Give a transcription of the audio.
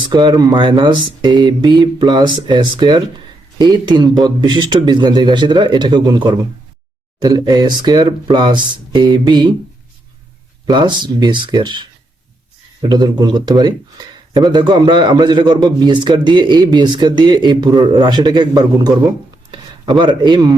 Square minus a b plus a square, এই তিন পদ বিশিষ্ট বীজগাণিতিক রাশি দ্বারা এটাকে গুণ করব। তাহলে a square plus a b plus b square, এটা ধর গুণ করতে পারি। এবার দেখো, আমরা যেটা করবো, বি স্কোয়ার দিয়ে, এই বি স্কোয়ার দিয়ে এই পুরো রাশিটাকে একবার গুণ করব। আবার এই।